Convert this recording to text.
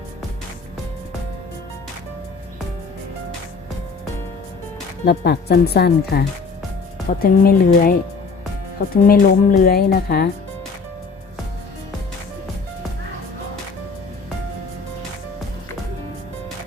เราปักสั้นๆค่ะ เขาถึงไม่เลื้อย เขาถึงไม่ล้มเลื้อยนะคะ